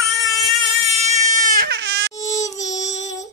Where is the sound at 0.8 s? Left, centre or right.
Centre.